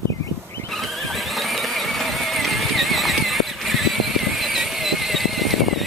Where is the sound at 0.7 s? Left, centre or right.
Centre.